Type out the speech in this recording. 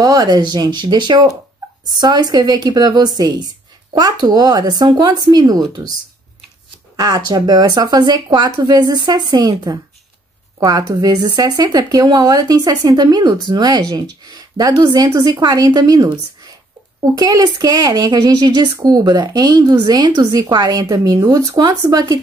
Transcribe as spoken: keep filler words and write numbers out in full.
Horas, gente, deixa eu só escrever aqui para vocês. Quatro horas são quantos minutos? Ah, tia Bel, é só fazer quatro vezes sessenta. quatro vezes sessenta, porque uma hora tem sessenta minutos, não é, gente? Dá duzentos e quarenta minutos. O que eles querem é que a gente descubra em duzentos e quarenta minutos quantas bactérias.